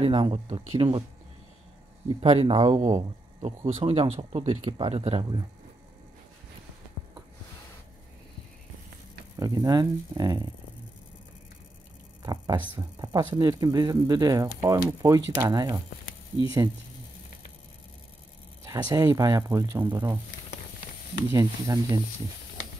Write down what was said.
나온 것도 기른 것 이파리 나오고 또 그 성장 속도도 이렇게 빠르더라고요. 여기는 다빠스. 다빠스는 이렇게 느려요. 거의 뭐 보이지도 않아요. 2cm. 자세히 봐야 보일 정도로 2cm, 3cm.